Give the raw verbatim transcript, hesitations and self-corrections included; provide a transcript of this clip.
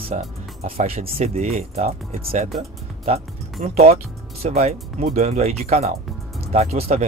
A faixa de C D, tá? Etcétera. Tá? Um toque, você vai mudando aí de canal, tá? Aqui você está vendo.